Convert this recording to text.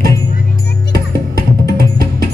(no speech)